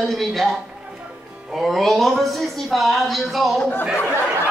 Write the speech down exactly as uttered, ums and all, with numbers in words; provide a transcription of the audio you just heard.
Me that are all over sixty-five years old.